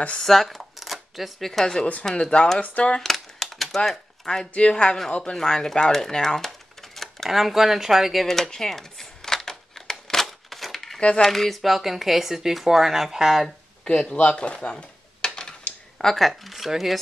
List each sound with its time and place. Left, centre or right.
0.2 s speech: centre
2.6 s speech: left
3.0 s a sound: centre
4.6 s speech: left; by 7.2 s centre
7.2 s speech: centre
8.5 s crumpling: centre
11.0 s speech: left
11.2 s speech: centre
13.8 s speech: centre
14.2 s a sound: left
16.0 s speech: centre